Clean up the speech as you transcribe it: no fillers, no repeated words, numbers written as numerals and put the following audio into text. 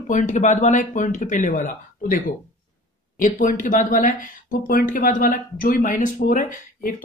Point के बाद वाला, एक पॉइंट के पहले वाला। तो देखो एक पॉइंट के बाद वाला है, तो पॉइंट के बाद वाला जो ही -4 है, एक।